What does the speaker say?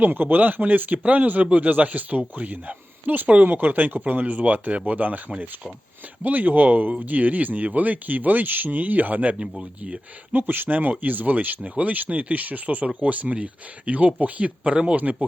Думку, Богдан Хмельницький правильно зробив для захисту України? Ну, спробуємо коротенько проаналізувати Богдана Хмельницького. Були його дії різні, великі, величні і ганебні були дії. Ну, почнемо із величних. Величний 1148 рік. Його похід, переможний похід.